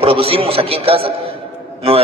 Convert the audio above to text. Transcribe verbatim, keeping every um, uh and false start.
Producimos aquí en casa. No.